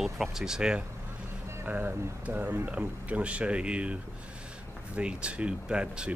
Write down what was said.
All the properties here, and I'm going to show you the 2-bed, 2